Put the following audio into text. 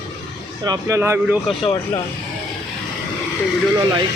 तर आपल्याला हा व्हिडिओ कसा वाटला ते व्हिडिओला लाईक.